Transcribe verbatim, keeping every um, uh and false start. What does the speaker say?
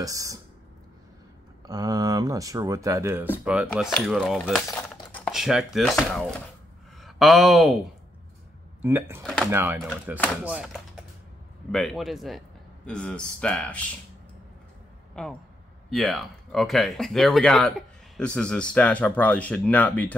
This. Uh, I'm not sure what that is, but let's see what all this. Check this out. Oh, N- now I know what this is. What? Babe. What is it? This is a stash. Oh. Yeah. Okay. There we got. This is a stash I probably should not be touching.